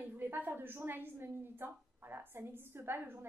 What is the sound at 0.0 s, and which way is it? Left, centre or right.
A woman's voice, right.